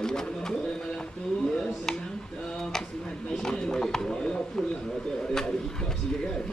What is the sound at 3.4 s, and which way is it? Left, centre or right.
Bird, centre.